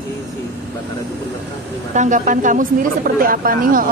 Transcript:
Tanggapan kamu sendiri seperti apa nih?